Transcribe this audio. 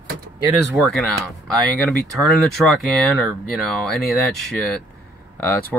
It is working out. I ain't gonna be turning the truck in or, you know, any of that shit. It's working.